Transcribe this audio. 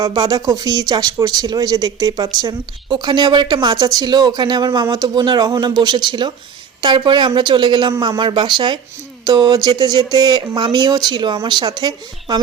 বাঁধাকপি চাষ করছিল, এই যে দেখতেই পাচ্ছেন। ওখানে আবার একটা মাচা ছিল, ওখানে আমার মামাতো বোন আর অহনা বসেছিল। তারপরে আমরা চলে গেলাম মামার বাসায়। তো যেতে যেতে মামিও ছিল আমার সাথে। মামি।